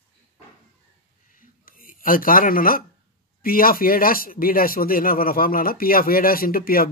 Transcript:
அது காரணம் என்னென்னா P of A dash B dash வந்து என்ன பண்ண ஃபார்முலானா P of A dash into P of.